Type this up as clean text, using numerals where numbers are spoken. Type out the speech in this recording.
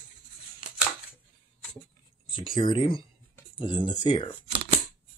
Security is in the fear.